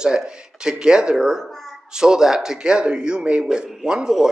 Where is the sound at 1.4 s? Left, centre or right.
Centre.